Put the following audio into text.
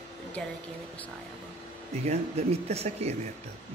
Gyerekének a szájába. Igen, de mit teszek én, érted?